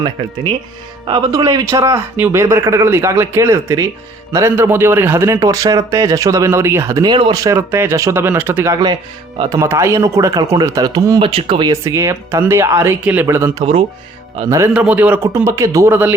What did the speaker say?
ಹೇಳ್ತೀನಿ. ಬಂಧುಗಳೇ, ಈ ವಿಚಾರ ನೀವು ಬೇರೆ ಬೇರೆ ಕಡೆಗಳಲ್ಲಿ ಈಗಾಗಲೇ ಕೇಳಿರ್ತೀರಿ. ನರೇಂದ್ರ ಮೋದಿ ಅವರಿಗೆ 18 ವರ್ಷ ಇರುತ್ತೆ, ಜಶೋದಾಬೆನ್ ಅವರಿಗೆ 17 ವರ್ಷ ಇರುತ್ತೆ. ಜಶೋದಾಬೆನ್ ಅಷ್ಟೊತ್ತಿಗಾಗಲೇ ತಮ್ಮ ತಾಯಿಯನ್ನು ಕೂಡ ಕಳ್ಕೊಂಡಿರ್ತಾರೆ. ತುಂಬ ಚಿಕ್ಕ ವಯಸ್ಸಿಗೆ ತಂದೆಯ ಆರೈಕೆಯಲ್ಲೇ ಬೆಳೆದಂಥವರು. ನರೇಂದ್ರ ಮೋದಿ ಅವರ ಕುಟುಂಬಕ್ಕೆ ದೂರದಲ್ಲಿ.